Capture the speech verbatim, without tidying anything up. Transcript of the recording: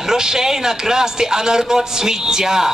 Грошей накрасти, а народ сміття.